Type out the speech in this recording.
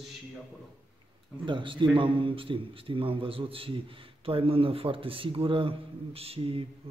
Și acolo. Da, știm, am văzut și tu ai mână foarte sigură și.